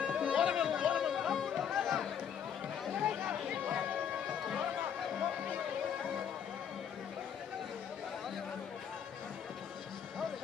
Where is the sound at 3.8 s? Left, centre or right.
Right.